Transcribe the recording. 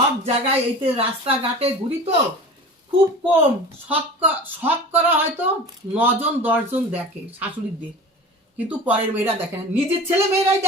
সব জায়গায় এইতে রাস্তাঘাটে ঘুরি তো খুব কম, শতকরা হয়তো 9 জন 10 জন দেখে শাশুড়িদের, কিন্তু পরের মেয়েরা দেখে না, নিজের ছেলে মেয়েরাই।